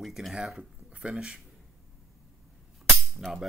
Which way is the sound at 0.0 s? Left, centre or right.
Centre.